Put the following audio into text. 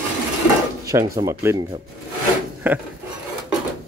ช่างสมัครเล่นครับ